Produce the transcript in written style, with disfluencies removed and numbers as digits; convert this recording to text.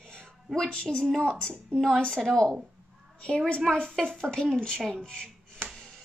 which is not nice at all. Here is my fifth opinion change.